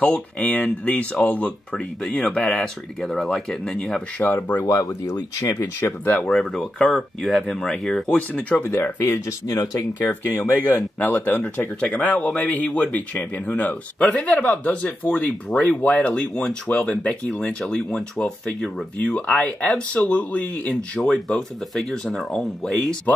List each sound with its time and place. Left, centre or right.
0.0 s speech: centre
3.0 s speech: centre
4.2 s speech: left
4.6 s speech: left
6.2 s speech: centre
8.5 s speech: left
9.5 s speech: left
10.5 s speech: left; by 19.1 s centre
19.1 s speech: centre
21.0 s speech: centre
23.1 s speech: left